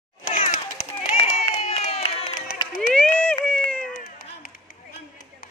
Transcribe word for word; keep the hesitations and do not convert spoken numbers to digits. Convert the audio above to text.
Yee!